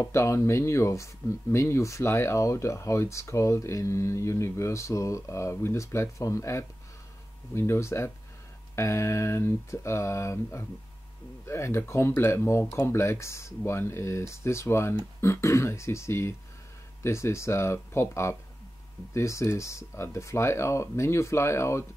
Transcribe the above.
Drop-down menu of menu flyout, how it's called in Universal Windows Platform app, Windows app, and a more complex one is this one. As you see, this is a pop-up. This is the flyout, menu flyout.